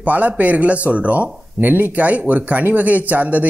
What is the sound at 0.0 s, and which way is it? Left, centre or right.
Speech, right.